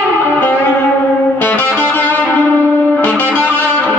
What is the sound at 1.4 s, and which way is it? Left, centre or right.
Music, left.